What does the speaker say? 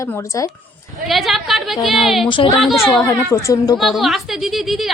মরে যায়। কে ঝাঁপ কাটবে কে? কেননা মশারি টাঙিয়ে তো শোয়া হয় না, প্রচণ্ড গরম। আসতে দিদি দিদি।